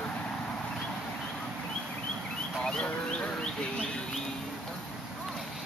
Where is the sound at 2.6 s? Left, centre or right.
Centre.